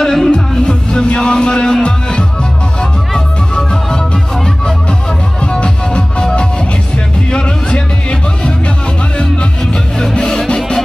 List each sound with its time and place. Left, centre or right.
0.0 s music: centre
0.3 s music: left
5.4 s music: left
7.2 s music: left
10.1 s music: left